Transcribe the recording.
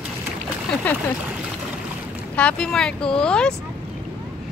Happy, Marcus?